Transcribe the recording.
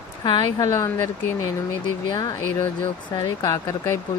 Hi hello అందరికీ, నేను మీ దివ్య. ఈరోజు ఒకసారి కాకరకాయ పులుసు.